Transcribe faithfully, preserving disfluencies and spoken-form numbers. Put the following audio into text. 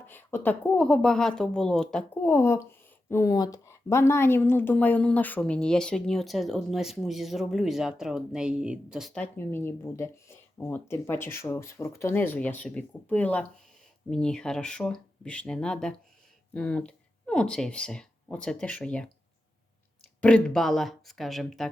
Отакого багато було, отакого. От. Бананів, ну, думаю, ну на що мені? Я сьогодні оце одне смузі зроблю і завтра одне і достатньо мені буде. От, тим паче, що з фруктонезу я собі купила. Мені хорошо, більш не треба. От. Ну, оце і все. Оце те, що я придбала, скажімо так.